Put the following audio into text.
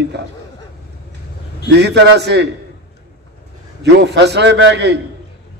था। इसी तरह से जो फसलें बह गई।